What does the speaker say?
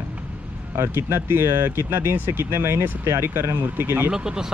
और कितना दिन से, कितने महीने से तैयारी कर रहे हैं मूर्ति के लिए? हम लोग को तो।